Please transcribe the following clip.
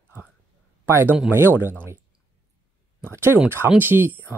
啊，拜登没有这个能力啊，这种长期啊。